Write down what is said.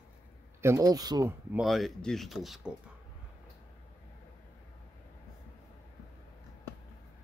And also my digital scope.